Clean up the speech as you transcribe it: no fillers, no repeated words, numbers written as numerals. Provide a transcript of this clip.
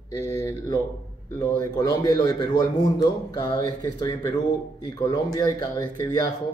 Lo de Colombia y lo de Perú al mundo, cada vez que estoy en Perú y Colombia y cada vez que viajo.